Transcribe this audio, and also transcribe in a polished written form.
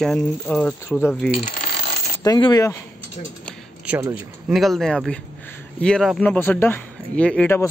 Can through the wheel. Thank you भैया। चलो जी निकलते हैं अभी। ये रहा अपना बस अड्डा, ये एटा बस।